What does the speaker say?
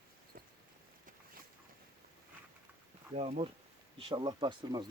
Yağmur inşallah bastırmaz.